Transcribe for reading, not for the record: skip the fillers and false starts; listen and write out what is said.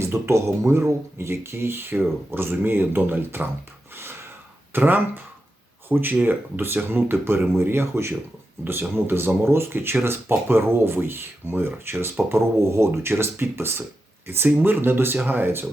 До того миру, який розуміє Дональд Трамп. Трамп хоче досягнути перемир'я, хоче досягнути заморозки через паперовий мир, через паперову угоду, через підписи. І цей мир не досягається.